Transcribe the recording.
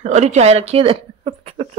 और ये चाय रखी है इधर।